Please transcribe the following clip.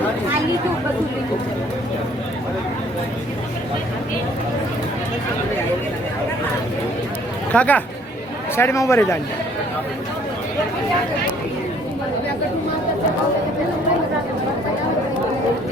કાકા, સાઈડમાં ઉભા રહી જાય.